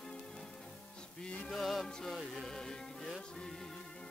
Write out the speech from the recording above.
Spýtam sa jej, kde si.